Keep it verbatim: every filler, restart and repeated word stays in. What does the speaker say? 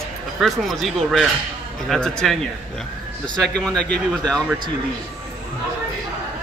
The first one was Eagle Rare. That's a ten year. Yeah. The second one that I gave you was the Elmer T. Lee.